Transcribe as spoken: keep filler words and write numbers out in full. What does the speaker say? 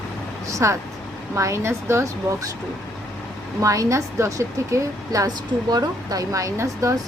সাত, মাইনাস দশ box two. Minus দশের থেকে প্লাস টু বড়, তাই মাইনাস দশ।